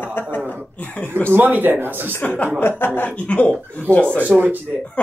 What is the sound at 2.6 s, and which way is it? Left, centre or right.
Speech, left.